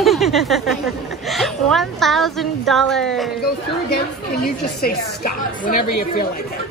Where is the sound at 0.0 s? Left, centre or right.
Centre.